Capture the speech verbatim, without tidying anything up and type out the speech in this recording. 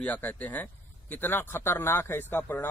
कहते हैं। कितना खतरनाक है इसका परिणाम।